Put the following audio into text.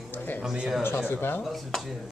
On the Okay, some char siu bao.